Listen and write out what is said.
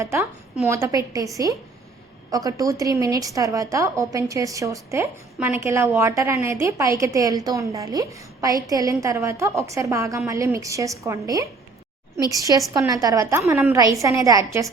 తర్వాత మూత పెట్టేసి ఒక 2-3 మినిట్స్ తర్వాత ఓపెన్ చేసి చూస్తే మనకి ఇలా వాటర్ అనేది పైకి తేలుతూ ఉండాలి. పైకి తేలిన తర్వాత ఒకసారి బాగా మళ్ళీ మిక్స్ చేసుకోండి. మిక్స్ చేసుకున్న తర్వాత మనం రైస్ అనేది యాడ్ చేసుకో.